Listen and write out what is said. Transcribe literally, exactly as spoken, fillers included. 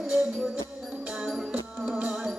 ลืมผู้ใจคนเก่าก่อน